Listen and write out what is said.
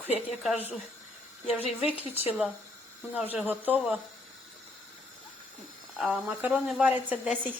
Як я кажу, я вже й виключила, вона вже готова. А макарони варяться 10.